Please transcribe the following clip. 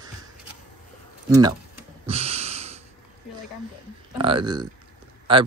No. You're like, I'm good. I